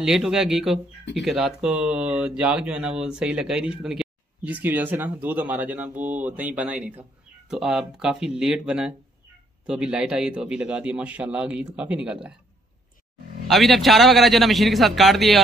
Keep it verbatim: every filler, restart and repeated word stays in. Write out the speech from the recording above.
Late हो गया घी को, क्योंकि रात को जाग जो है ना वो सही लगा ही नहीं, पता नहीं क्या, जिसकी वजह से ना दूध हमारा जो ना वो दही बना ही नहीं था। तो अब काफ़ी लेट बना है, तो अभी लाइट आई तो अभी लगा दिया। माशाल्लाह घी तो काफ़ी निकल रहा है। अभी जब चारा वगैरह जो है ना मशीन के साथ काट दिए।